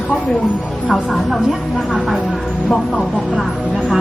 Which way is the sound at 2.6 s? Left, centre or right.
Centre.